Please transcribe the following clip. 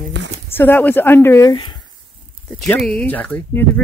So that was under the tree. Yep, exactly. Near the